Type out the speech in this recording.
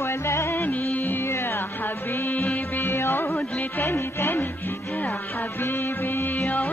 الأولاني. يا حبيبي عود لي تاني تاني، يا حبيبي.